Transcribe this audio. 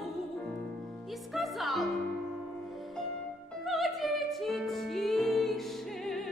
И сказал: ходите тише.